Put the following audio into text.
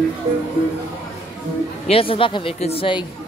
Yeah, that's the back of it, you can see.